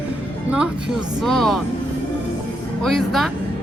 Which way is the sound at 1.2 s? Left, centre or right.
Centre.